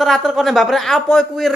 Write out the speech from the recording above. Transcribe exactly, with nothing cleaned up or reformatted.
Teratur kone Mbak Pre apa kuwi?